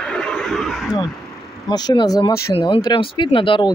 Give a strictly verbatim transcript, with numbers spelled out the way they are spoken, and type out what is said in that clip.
А, машина за машиной. Он прям спит на дороге.